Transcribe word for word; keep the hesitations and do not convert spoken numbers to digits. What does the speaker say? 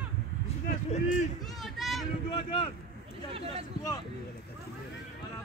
Inès, Ulysse. Le dos Adam. C'est toi.